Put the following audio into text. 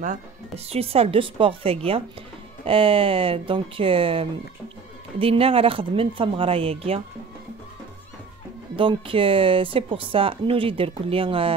C'est une salle de sport ثاقيا. Donc دينا غير خدمن ثمغراياكيا. Donc c'est pour ça نريد الكل.